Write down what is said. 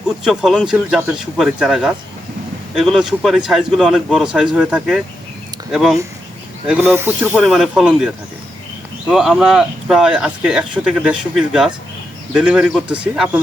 উচ্চ ফলনশীল জাতের সুপারি চারা গাছ। এগুলো সুপারি সাইজগুলো অনেক বড় সাইজ হয়ে থাকে এবং এগুলো প্রচুর পরিমাণে ফলন দিয়ে থাকে। তো আমরা প্রায় আজকে 100 থেকে 150 পিস গাছ ডেলিভারি করতেছি। আপনাদের।